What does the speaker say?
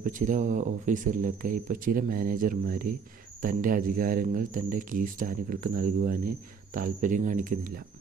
ഇപ്പോൾ ചില ഓഫീസുകളിലൊക്കെ ഇപ്പോൾ ചില മാനേജർമാർ തന്റെ അധികാരങ്ങൾ തന്റെ കീഴ്സ്ഥാനികൾക്ക് നൽകുവാൻ താല്പര്യം കാണിക്കുന്നില്ല.